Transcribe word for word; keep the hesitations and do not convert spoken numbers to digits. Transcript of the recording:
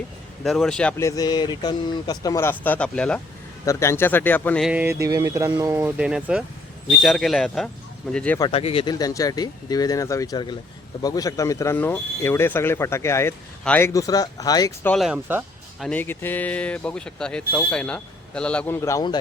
दरवर्षी आपले जे रिटर्न कस्टमर असतात आपल्याला, तर त्यांच्यासाठी आपण हे दिवे मित्रांनो देण्याचं विचार केला आहे आता. म्हणजे जे फटाके घेतील त्यांच्यासाठी दिवे देण्याचा विचार केला आहे. तर बघू शकता मित्रांनो, एवढे सगळे फटाके आहेत. हा एक दुसरा हा एक स्टॉल आहे आमचा आणि एक इथे बघू शकता, हे चौक आहे ना, त्याला लागून ग्राउंड आहे.